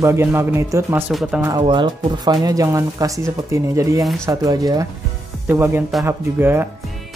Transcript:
Bagian magnitude masuk ke tengah awal, kurvanya jangan kasih seperti ini, jadi yang satu aja. Untuk bagian tahap juga.